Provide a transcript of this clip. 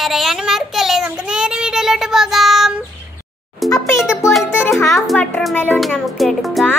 ചെയ്യാനും മറക്കല്ലേ. നമുക്ക് നേരെ വീഡിയോയിലോട്ട് പോകാം. അപ്പൊ ഇതുപോലത്തെ ഒരു ഹാഫ് വാട്ടർമെലോൺ നമുക്ക് എടുക്കാം.